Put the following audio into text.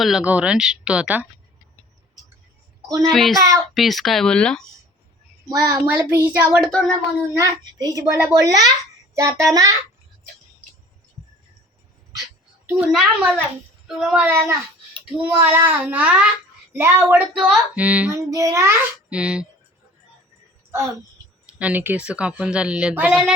बोलला गौरांश तू आता? कोणाला? पीस. काय? पीस काय बोलला? मला पीस आवडतो ना, म्हणून ना पीस मला बोलला जाताना, तू मला ना लय आवडतो. म्हणजे ना आणि केस कापून झालेले आहेत बघा. मला ना.